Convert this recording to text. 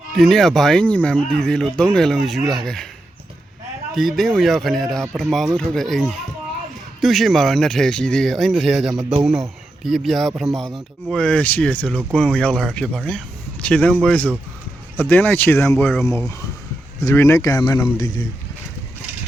ဒီနေ့ကဘိုင်းညီမှန်မသိသေးလို့သုံးတယ်လုံးယူလာခဲ့ဒီအသင်းကိုရောက်ခနေဒါပထမဆုံးထုတ်တဲ့အင်ကြီးသူ့ရှိမှာတော့နှစ်ထည်ရှိသေးတယ်အဲ့နှစ်ထည်ကじゃမသုံးတော့ဒီအပြားပထမဆုံးထုတ်ပွဲရှိရဆိုလို့ကွင်းကိုရောက်လာတာဖြစ်ပါတယ်ခြေစမ်းပွဲဆိုအသင်းလိုက်ခြေစမ်းပွဲတော့မဟုတ်ဘယ်သူတွေနဲ့ကံမှန်းတော့မသိသေးဘူး။